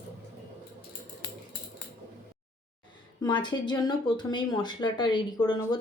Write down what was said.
মাছের জন্য প্রথমেই মশলাটা রেডি করে নেবো।